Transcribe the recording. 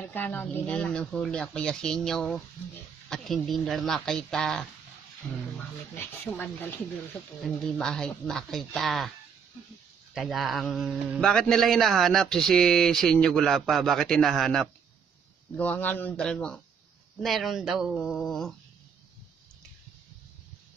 Amerikano ang Hindi dinala. Hinuhuli ako Yasinyo at hindi nila makita. Gumamit na sumandal siguro sa puno. Hindi makita. Kaya ang Bakit nila hinahanap si Sinyo Gulapa? Bakit hinahanap? Gawa nga ng dalawang, meron daw.